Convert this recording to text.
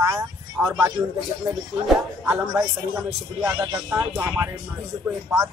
और बाकी उनके जितने भी टीम है, आलम भाई सभी का मैं शुक्रिया अदा करता हूँ जो हमारे को एक बात।